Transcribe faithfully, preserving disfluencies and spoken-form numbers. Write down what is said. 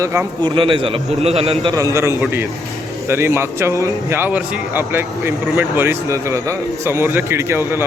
काम पूर्ण नाही झालं. पूर्ण झाल्यानंतर रंगरंगोटी येईल. तरी मागच्याहून ह्या वर्षी आपल्या एक इम्प्रूव्हमेंट बरीच नजर आता. समोरच्या खिडक्या वगैरे.